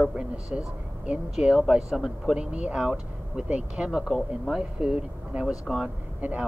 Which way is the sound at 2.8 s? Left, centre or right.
Centre.